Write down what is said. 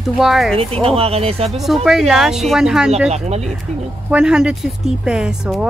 Dwarf. Tinitingnan ko nga kanina, sabi ko, Super lush, 100 Maliit din yun. 150 pesos.